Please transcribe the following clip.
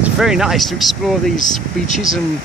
It's very nice to explore these beaches and